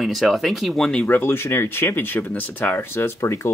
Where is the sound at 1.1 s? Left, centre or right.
Left.